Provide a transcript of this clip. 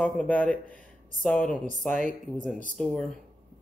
Talking about it, saw it on the site, it was in the store.